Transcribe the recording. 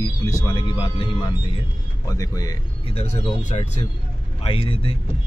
Police वाले की बात नहीं मान रही है। और देखो ये इधर से रॉन्ग साइड से आ ही रहे थे।